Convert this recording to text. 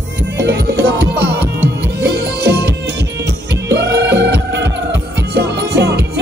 จะป่า